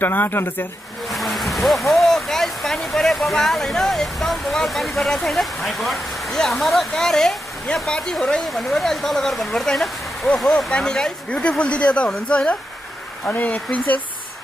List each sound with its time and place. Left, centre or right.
0.0 s speech: left
1.1 s speech: centre; by 14.0 s left